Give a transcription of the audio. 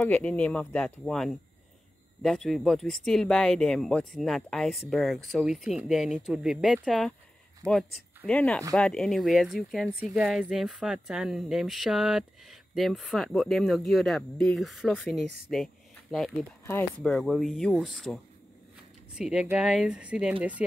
Forget the name of that one that we, but we still buy them, but not iceberg. So we think then it would be better, but they're not bad anyway. As you can see, guys, them fat and them short, them fat, but them no give that big fluffiness there like the iceberg where we used to. See the guys, see them, they see.